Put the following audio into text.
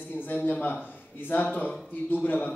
Zemljama i zato i Dubrava.